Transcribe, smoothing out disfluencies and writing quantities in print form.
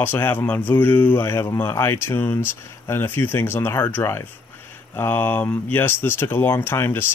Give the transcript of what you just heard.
Also have them on Vudu, I have them on iTunes, and a few things on the hard drive. Yes, this took a long time to